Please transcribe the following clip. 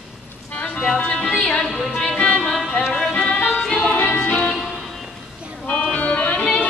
Undoubtedly I would become a paragon of purity. Although I may